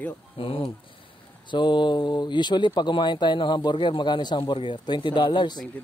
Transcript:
So, usually pag kumain tayo ng hamburger, magkano isang hamburger? $20.